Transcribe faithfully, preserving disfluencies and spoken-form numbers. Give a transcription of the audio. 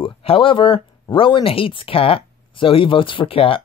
However, Rowan hates Kat, so he votes for Kat.